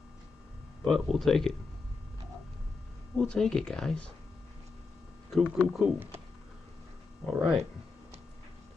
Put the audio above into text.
But we'll take it. We'll take it, guys. Cool, cool, cool. All right.